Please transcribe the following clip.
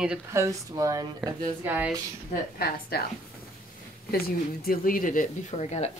Need to post one of those guys that passed out because you deleted it before I got it.